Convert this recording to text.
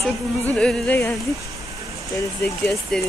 Shop'umuzun önüne geldik. Şöyle size göstereyim.